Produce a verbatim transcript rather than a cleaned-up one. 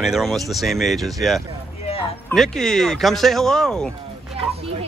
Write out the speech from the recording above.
They're almost the same ages, yeah. Yeah. Nikki, come say hello. Yeah, she.